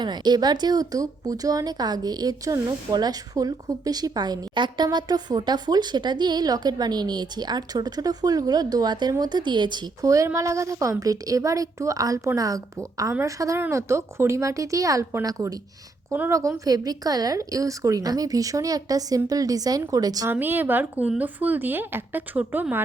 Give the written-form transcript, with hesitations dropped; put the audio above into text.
নয়। এবার যেহেতু পুজো অনেক আগে, এর জন্য পলাশ ফুল খুব বেশি পাইনি। একটা মাত্র ফোটা ফুল, সেটা দিয়েই লকেট বানিয়ে নিয়েছি। আর ছোট ছোট ফুলগুলো দোয়াতের মধ্যে দিয়েছি। খইয়ের মালা গাঁথা কমপ্লিট। এবার একটু আলপনা আঁকবো। আমরা সাধারণত খড়ি মাটি দিয়ে আলপনা করি, কোনো রকম fabric colour use করি না। আমি ভীষণই একটা সিম্পল ডিজাইন করেছি। আমি এবার কুন্দ ফুল দিয়ে একটা ছোট মালা।